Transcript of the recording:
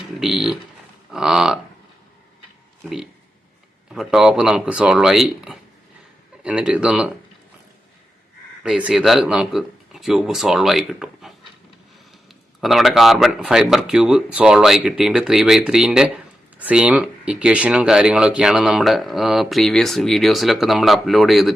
D R D. അപ്പോൾ top നമുക്ക് സോൾവായി. എന്നിട്ട് ഇതൊന്ന് പ്ലേസ് ചെയ്താൽ നമുക്ക് ക്യൂബ് സോൾവായി കിട്ടും. അപ്പോൾ നമ്മുടെ carbon fibre cube solve ആയി കിട്ടിയിട്ടുണ്ട്. 3 ബൈ 3-ന്റെ സെയിം ഇക്വേഷനും കാര്യങ്ങളൊക്കെയാണ് നമ്മുടെ പ്രീവിയസ് വീഡിയോസിലൊക്കെ നമ്മൾ അപ്ലോഡ് ചെയ്തിട്ടുള്ളത്.